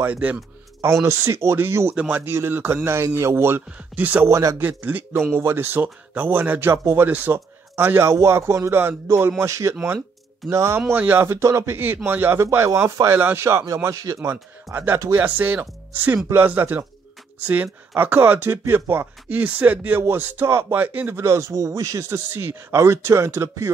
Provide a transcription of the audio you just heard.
Them. I want to see all the youth them a deal with like a 9-year-old. This I wanna get licked down over this so. That one I drop over this so. And you walk around with a dull machete, man. Nah, man, you have to turn up your eat, man. You have to buy one file and sharpen your machete, man. And that way I say, you know. Simple as that, you know. Saying, according to the paper, he said there was talk by individuals who wishes to see a return to the period.